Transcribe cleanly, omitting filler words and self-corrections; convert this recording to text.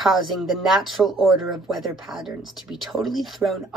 Causing the natural order of weather patterns to be totally thrown